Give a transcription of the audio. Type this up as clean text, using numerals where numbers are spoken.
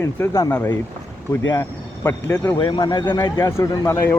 त्यांचं जाणार आहेत. उद्या पटले तर वय म्हणायचं नाही, ज्या सोडून मला.